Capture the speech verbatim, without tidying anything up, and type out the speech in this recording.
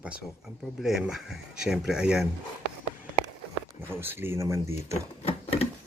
Pasok. Ang problema, syempre, ayan. Nakausli naman dito.